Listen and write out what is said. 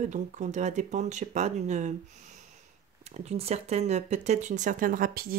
Donc on va dépendre, je sais pas, d'une certaine, peut-être une certaine rapidité.